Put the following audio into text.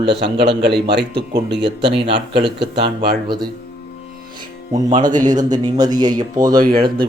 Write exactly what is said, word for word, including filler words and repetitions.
உள்ள சங்கடங்களை மறைத்து கொண்டு எத்தனை நாட்களுக்குத்தான் வாழ்வது? உன் மனதில் இருந்து நிம்மதியை எப்போதோ இழந்து.